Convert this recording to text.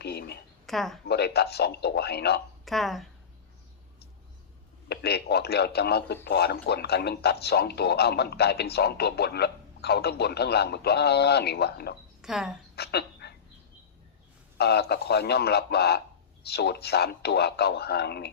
พี่แหม ค่ะ บ่ได้ตัดสองตัวให้เนาะ ค่ะ เลขออกแล้วจังมาคือพอนำก้นกันมันตัดสองตัว อ้าว มันกลายเป็นสองตัวบนละ เข้าทั้งบนทั้งล่างหมดตัวนี่วะเนาะ ค่ะ ก็ขอยอมรับว่าสูตรสามตัวเก้าหางนี่